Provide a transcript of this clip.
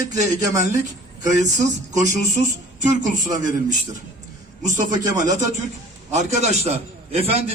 Egemenlik kayıtsız, koşulsuz Türk ulusuna verilmiştir. Mustafa Kemal Atatürk, arkadaşlar, efendi.